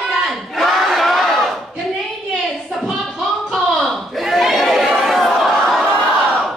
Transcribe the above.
人，加油！ Canadians support Hong Kong。